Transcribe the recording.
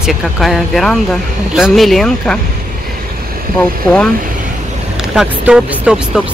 Какая веранда. Это Миленка. Балкон. Так, стоп, стоп, стоп.